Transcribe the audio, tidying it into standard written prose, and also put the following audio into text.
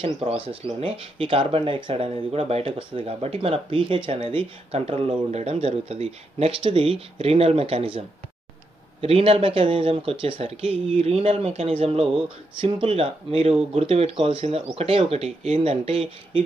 ప్రాసెస్లోనే ఈ carbon dioxide అనేది కూడా బయటకు వస్తుంది కాబట్టి మన pH అనేది కంట్రోల్లో ఉండడం జరుగుతుంది. నెక్స్ట్ది renal mechanism. Renal మెకానిజంకి వచ్చేసరికి ఈ రీనల్ మెకానిజంలో సింపుల్గా మీరు గుర్తుపెట్టుకోవాల్సింది ఒకటే ఒకటి ఏంటంటే ఇది.